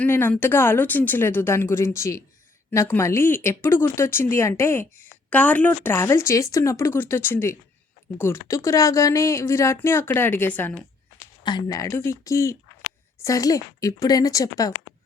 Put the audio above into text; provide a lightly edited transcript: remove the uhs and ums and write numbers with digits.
నేను అంతగా ఆలోచించలేదు దాని గురించి. నాకు మళ్ళీ ఎప్పుడు గుర్తొచ్చింది అంటే కార్లో ట్రావెల్ చేస్తున్నప్పుడు గుర్తొచ్చింది. గుర్తుకు రాగానే విరాట్ని అక్కడ అడిగేశాను అన్నాడు విక్కీ. సర్లే, ఇప్పుడైనా చెప్పావు.